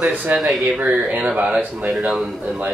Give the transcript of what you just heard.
They said they gave her antibiotics and later down in life.